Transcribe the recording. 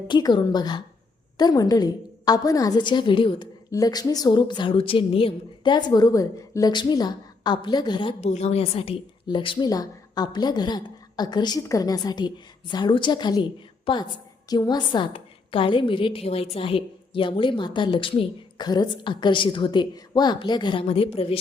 नक्की करून बघा. तर मंडळी, आपण आजच्या व्हिडिओत लक्ष्मी स्वरूप झाडूचे नियम, त्याचबरोबर लक्ष्मीला आपल्या घरात बोलावण्यासाठी, लक्ष्मीला आपल्या घरात आकर्षित करण्यासाठी झाडूच्या खाली 5 किंवा 7 काळे मिरे ठेवायचं आहे. यामुळे माता लक्ष्मी खरंच आकर्षित होते व आपल्या घरामध्ये प्रवेश.